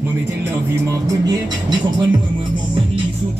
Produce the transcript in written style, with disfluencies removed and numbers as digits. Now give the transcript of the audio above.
Mwen mete l nan vi m an premye, li konprann mwen, mwen konprann li sou.